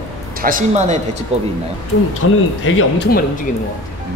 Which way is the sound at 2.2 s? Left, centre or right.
Left.